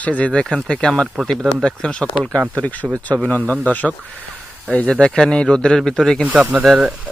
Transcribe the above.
যে যেখান থেকে আমার প্রতিবেদন দেখছেন সকলকে আন্তরিক শুভেচ্ছা অভিনন্দন। দর্শক, এই যে দেখেন, এই রোদের ভিতরে কিন্তু আপনাদের